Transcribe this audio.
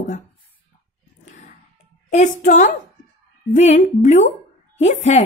A strong wind blew his hat.